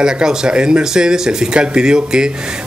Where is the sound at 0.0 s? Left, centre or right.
Centre.